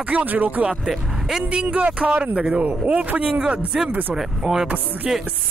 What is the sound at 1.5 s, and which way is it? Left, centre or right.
Speech, right.